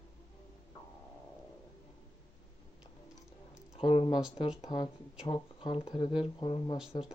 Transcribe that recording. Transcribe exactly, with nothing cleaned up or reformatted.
Color Master çok kalitelidir. Color Master.